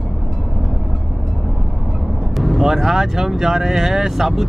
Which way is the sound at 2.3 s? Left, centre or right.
Centre.